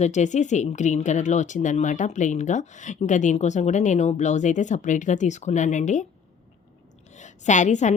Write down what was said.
వచ్చేసి same green కలర్లో వచ్చిందనమాట ప్లెయిన్గా. ఇంకా దీనికోసం కూడా నేను బ్లౌజ్ అయితే సపరేట్గా తీసుకున్నానండి. శారీస్.